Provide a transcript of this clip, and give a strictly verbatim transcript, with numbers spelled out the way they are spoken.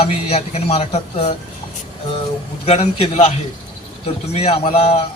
आम्ही या ठिकाणी महाराष्ट्रात अ, उद्घाटन केलेलं आहे, तर तुम्ही आम्हाला.